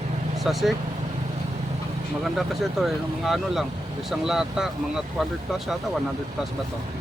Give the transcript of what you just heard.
Sachet. Maganda kasi ito eh, mga ano lang, isang lata, mga 200 plus yata, 100 plus ba to?